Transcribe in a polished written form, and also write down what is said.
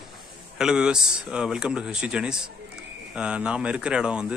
Hello viewers, welcome to History Journeys. நாம் இருக்கிற இடம் வந்து